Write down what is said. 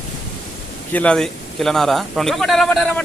కిలోది కిలోన్నర 2.